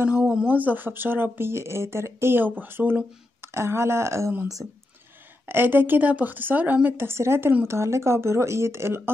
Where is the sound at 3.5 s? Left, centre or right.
Right.